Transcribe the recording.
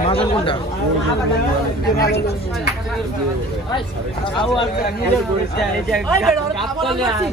মাজন কোনটা?